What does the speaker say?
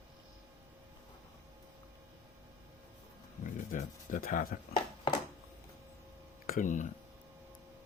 จะทาสัก ครึ่ง